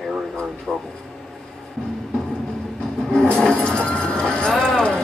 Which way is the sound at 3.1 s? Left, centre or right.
Centre.